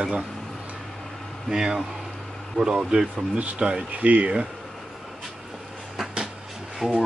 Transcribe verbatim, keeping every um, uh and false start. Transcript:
Now, what I'll do from this stage here, before